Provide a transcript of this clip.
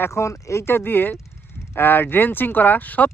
এখন এইটা দিয়ে ড্রেঞ্চিং করা সব।